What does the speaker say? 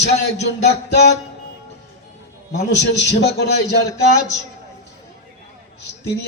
একজন ডাক্তার, মানুষের সেবা করাই যার কাজ, তিনি।